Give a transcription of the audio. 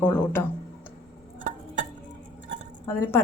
കേട്ടോ. അതിന്.